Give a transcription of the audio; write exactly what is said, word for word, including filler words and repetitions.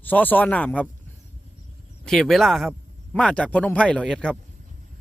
ซอซอน้ำครับ เทพเวลาครับ มาจากพนมไพรร้อยเอ็ดครับ